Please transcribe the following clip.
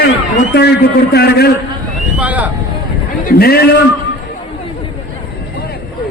ஒத்துழைப்பு கொடுத்தார்கள். மேலும்.